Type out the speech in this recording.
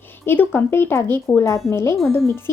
ಇದು ಕಂಪ್ಲೀಟಾಗಿ ಕೂಲ್ ಆದಮೇಲೆ ಒಂದು ಮಿಕ್ಸಿ.